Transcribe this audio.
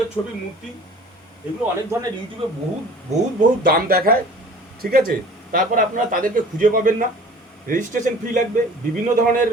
ছবি, মূর্তি, এগুলো অনেক ধরনের ইউটিউবে বহুত বহুত বহুত দাম দেখায়, ঠিক আছে? তারপর আপনারা তাদেরকে খুঁজে পাবেন না, রেজিস্ট্রেশন ফি লাগবে, বিভিন্ন ধরনের।